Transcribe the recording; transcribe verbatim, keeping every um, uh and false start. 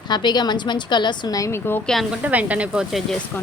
హ్యాపీగా మంచి మంచి కలర్స్ ఉన్నాయి. మీకు ఓకే అనుకుంటే వెంటనే పర్చేజ్ చేసుకోండి.